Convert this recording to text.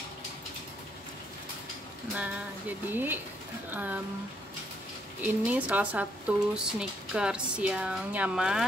Nah, jadi ini salah satu sneakers yang nyaman.